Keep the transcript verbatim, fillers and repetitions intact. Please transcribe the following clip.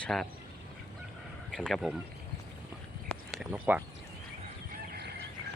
ชาติ กันครับผม เสียงนกกวัก